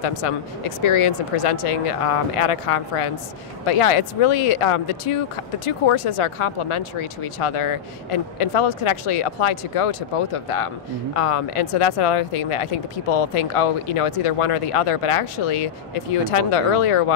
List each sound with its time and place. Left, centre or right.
0.0 s speech: left